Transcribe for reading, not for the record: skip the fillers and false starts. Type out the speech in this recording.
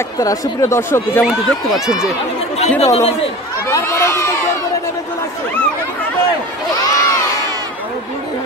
একতারা। সুপ্রিয় দর্শক, যেমনটি দেখতে পাচ্ছেন যে হিরো আলম।